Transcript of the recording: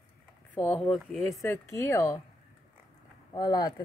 Forma aqui. Esse aqui, ó. Ó lá, tá.